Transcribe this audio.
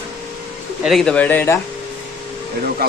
এটা কি দেবো? এটা এটা? এটাও।